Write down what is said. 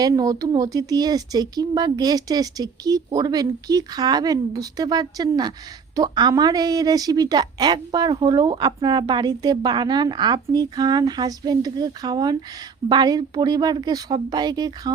নতুন অতিথি এসছে কিংবা গেস্ট এসছে, কি করবেন কি খাওয়াবেন বুঝতে পারছেন না, তো আমার এই রেসিপিটা একবার হলেও আপনারা বাড়িতে বানান, আপনি খান, হাজব্যান্ডকে খাওয়ান, বাড়ির পরিবারকে সবাইকে খাওয়ান।